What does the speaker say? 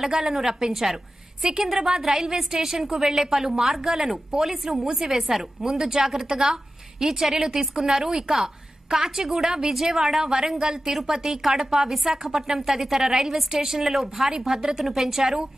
బలగాలను రప్పించారు. Secunderabad railway station కు వెళ్లే పలు మార్గాలను పోలీసులు మూసివేశారు. ముందు జాగ్రత్తగా ఈ చర్యలు తీసుకున్నారు. ఇక కాచిగూడ, విజయవాడ, వరంగల్, తిరుపతి, కడప, విశాఖపట్నం తదితర రైల్వే స్టేషన్లలో భారీ భద్రతను పెంచారు.